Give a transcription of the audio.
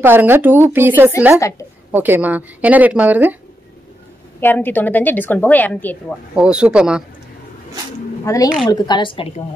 பாருங்க, 2 பீசஸ்ல. ஓகேமா, என்ன ரேட்மா வருது? 295, டிஸ்கவுண்ட் போக 208 ரூபா. ஓ சூப்பர்மா. அதுலயும் உங்களுக்கு கலர்ஸ் கிடைக்கும்.